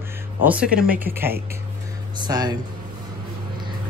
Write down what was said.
Also going to make a cake. So.